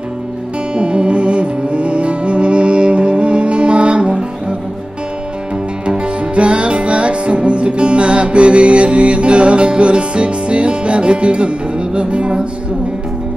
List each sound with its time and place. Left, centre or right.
0.7 s music: right
5.9 s music: right